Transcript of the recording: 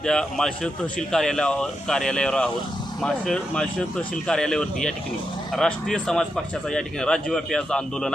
त्या माळशिरस तहसील कार्यालयावर आहोत. माळशिरस तहसील कार्यालयावरती या ठिकाणी राष्ट्रीय समाज पक्षाचा या ठिकाणी राज्यव्यापी आज आंदोलन.